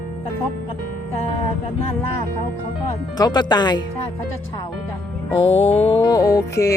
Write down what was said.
กระทบกับนั่นรากเขาก็ เขาก็ตาย ใช่เขาจะเฉาจ้ะ โอ้โอเค